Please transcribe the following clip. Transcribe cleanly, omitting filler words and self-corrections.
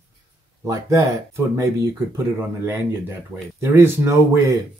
Like that. Thought maybe you could put it on a lanyard that way. There is nowhere